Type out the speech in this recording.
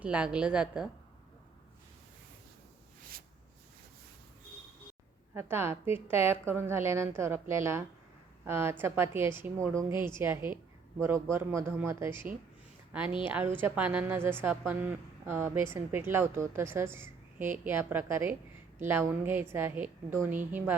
लागलं जातं. आता पीठ तयार करून झाल्यानंतर आपल्याला चपाती अशी मोडून घ्यायची आहे, बरोबर मधोमध अशी. आणि आळूच्या पानांना जसं आपण बेसन पीठ लावतो तसंच हे या प्रकारे लावून घ्यायचं आहे दोन्हीही.